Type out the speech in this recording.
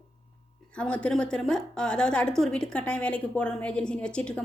அவங்க திரும்ப திரும்ப, அதாவது அடுத்த ஒரு வீட்டுக்கு கட்டாயம் வேலைக்கு போடணும், ஏஜென்சி வச்சிட்டு இருக்க.